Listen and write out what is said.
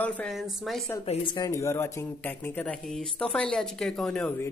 Hello friends, myself Rahees and you are watching Technical Rahees. तो finally आ चुके हैं कौन।